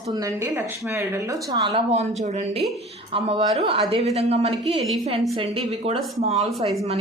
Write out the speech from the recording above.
వస్తుందండి లక్ష్మీ ఐడల్లో, చాలా బాగుంది చూడండి అమ్మవారు. అదే విధంగా మనకి ఎలిఫెంట్స్ అండి, ఇవి కూడా స్మాల్ సైజ్.